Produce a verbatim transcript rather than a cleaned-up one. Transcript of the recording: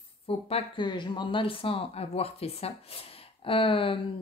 Faut pas que je m'en aille sans avoir fait ça. Euh,